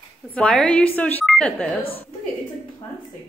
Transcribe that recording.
Why are you so at this? Look, it's like plastic.